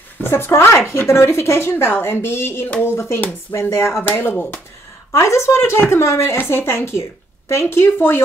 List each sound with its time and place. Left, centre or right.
0.2 s speech: left
5.1 s speech: left
7.6 s speech: left